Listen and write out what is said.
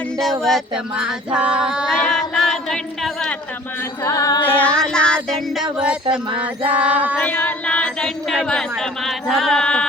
दंडवत माझा. दयाला दंडवत माझा. दयाला दंडवत माझा. दयाला दंडवत माझा.